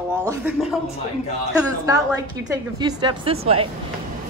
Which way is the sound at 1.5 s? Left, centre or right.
Centre.